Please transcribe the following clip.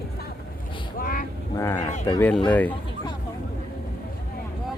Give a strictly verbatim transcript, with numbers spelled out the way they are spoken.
มาแต่เว้นเลย